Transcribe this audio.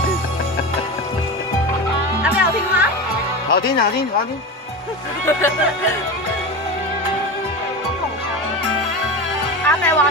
阿伯好听吗？好听，好听，好听。阿伯。